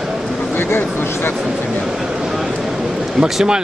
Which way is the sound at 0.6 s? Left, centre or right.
Left.